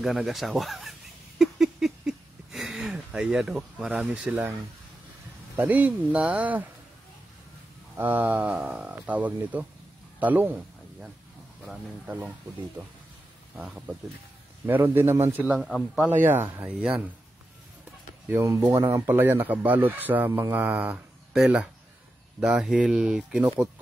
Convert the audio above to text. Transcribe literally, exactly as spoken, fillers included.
Nag-asawa. Ayan oh, marami silang tanim na uh, tawag nito, talong. Ayan, maraming talong po dito, mga kapatid. Meron din naman silang ampalaya. Ayan. Yung bunga ng ampalaya nakabalot sa mga tela dahil kinukot.